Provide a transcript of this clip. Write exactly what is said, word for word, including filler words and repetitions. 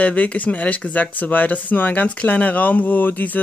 Der Weg ist mir ehrlich gesagt zu weit. Das ist nur ein ganz kleiner Raum, wo diese